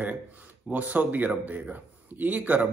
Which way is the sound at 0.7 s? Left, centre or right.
Right.